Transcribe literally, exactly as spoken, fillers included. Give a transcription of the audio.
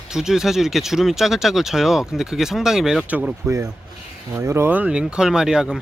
두 줄, 세 줄 이렇게 주름이 짜글짜글 져요. 근데 그게 상당히 매력적으로 보여요. 어, 요런 링컬 마리아금.